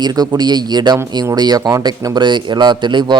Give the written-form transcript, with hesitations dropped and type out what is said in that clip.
இருக்கக்கூடிய இடம், எங்களுடைய கான்டாக்ட் நம்பரு எல்லாம் தெளிவாக.